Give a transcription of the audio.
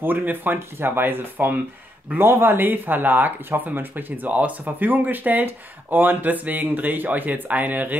Wurde mir freundlicherweise vom Blanvalet Verlag, ich hoffe, man spricht ihn so aus, zur Verfügung gestellt. Und deswegen drehe ich euch jetzt eine